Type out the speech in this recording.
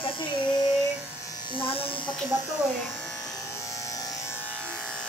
Kasi inaano mo pati ba to eh.